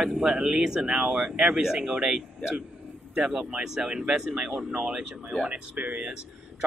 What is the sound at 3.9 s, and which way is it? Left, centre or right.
Speech, right.